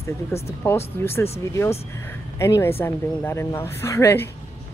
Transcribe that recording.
Because to post useless videos, anyways, I'm doing that enough already.